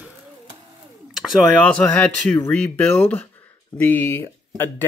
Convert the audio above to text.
So I also had to rebuild the